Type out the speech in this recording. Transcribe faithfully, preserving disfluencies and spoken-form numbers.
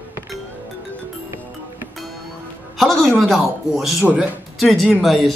Hello，各位朋友，大家好，我是硕娟。最近嘛，也是。